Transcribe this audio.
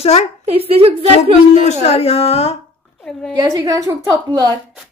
Hepsi de çok güzel Çok minnoşlar ya. Evet. Gerçekten çok tatlılar.